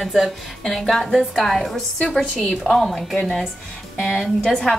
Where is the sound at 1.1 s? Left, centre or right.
Centre.